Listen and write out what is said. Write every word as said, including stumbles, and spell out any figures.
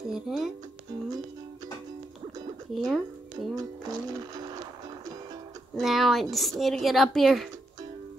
Get it? Mm. Here, here, here. Now I just need to get up here.